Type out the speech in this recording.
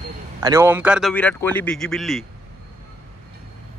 आणि Omkar the Virat Kohli, बिगी बिल्ली.